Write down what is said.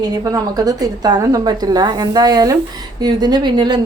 ഇനിയിപ്പോൾ നമുക്കത് തിരുത്താനൊന്നും പറ്റില്ല. എന്തായാലും ഇതിന് പിന്നിൽ.